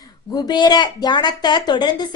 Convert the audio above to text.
குபேர தியானத்தை தொடர்ந்து.